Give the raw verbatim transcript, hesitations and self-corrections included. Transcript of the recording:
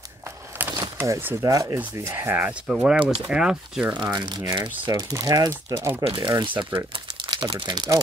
All right, so that is the hat. But what I was after on here, so he has the, oh good, they are in separate, separate things. Oh,